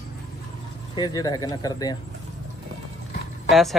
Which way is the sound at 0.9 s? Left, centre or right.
Centre.